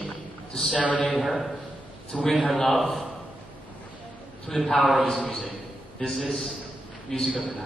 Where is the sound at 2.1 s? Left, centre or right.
Centre.